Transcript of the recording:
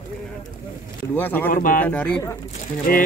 Dua sama korban dari.